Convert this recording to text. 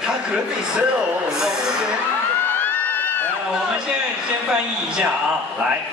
다 그런 데 있어요. 원래. 我们现在先翻译一下啊，来。